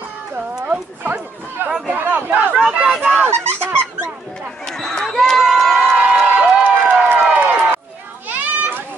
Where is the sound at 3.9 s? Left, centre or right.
Right.